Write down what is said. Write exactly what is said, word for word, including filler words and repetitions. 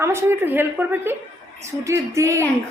আমার সঙ্গে একটু হেল্প করবে কি? ছুটির দিন।